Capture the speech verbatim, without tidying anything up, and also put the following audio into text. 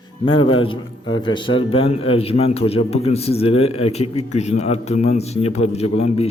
Merhaba arkadaşlar, ben Ercüment Hoca. Bugün sizlere erkeklik gücünü arttırmanız için yapılabilecek olan bir